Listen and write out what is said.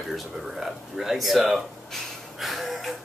Beers I've ever had. Really good. So.